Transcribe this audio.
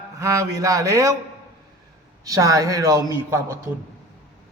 ห้าเวลาแล้ว ใช้ให้เรามีความอดทน